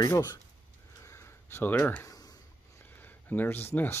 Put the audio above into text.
He goes. So there. And there's his nest.